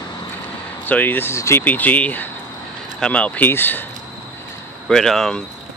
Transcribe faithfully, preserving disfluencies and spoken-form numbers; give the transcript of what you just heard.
So this is G P G. I'm out. Peace. We're at um.